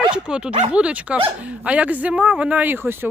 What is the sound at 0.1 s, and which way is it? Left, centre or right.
Speech, centre.